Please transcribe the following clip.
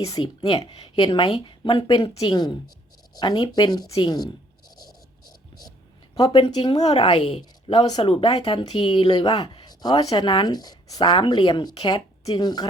20 เนี่ย เห็นไหม มันเป็นจริง อันนี้เป็นจริง พอเป็นจริงเมื่อไหร่ เราสรุปได้ทันทีเลยว่า เพราะฉะนั้นสามเหลี่ยมแคทจึง